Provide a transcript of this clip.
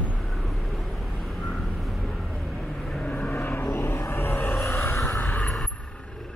(no speech)